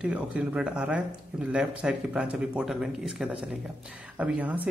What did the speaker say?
ठीक है, oxygen blood आ रहा है, अपनी लेफ्ट साइड की ब्रांच अभी पोर्टल वेन की इसके अंदर चलेगा। अब यहाँ से।